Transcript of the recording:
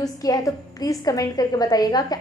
Use किया है तो प्लीज़ कमेंट करके बताइएगा कि।